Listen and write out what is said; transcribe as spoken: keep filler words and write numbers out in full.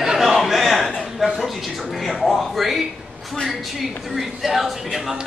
Oh man, that protein shakes are paying off. Right? Creatine three thousand in my